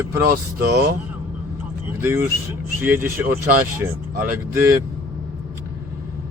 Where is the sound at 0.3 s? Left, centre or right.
Right.